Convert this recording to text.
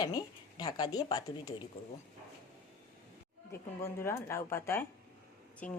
আমি ঢাকা দিয়ে পাতুরি তৈরি করব। দেখুন বন্ধুরা, লাউ পাতায় চিংড়ি।